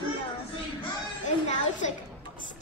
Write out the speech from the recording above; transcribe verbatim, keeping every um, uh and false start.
No. And now it's like.